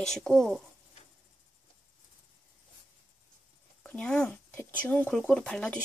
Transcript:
계시고 그냥 대충 골고루 발라주시면.